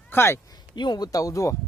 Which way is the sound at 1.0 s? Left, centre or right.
Left.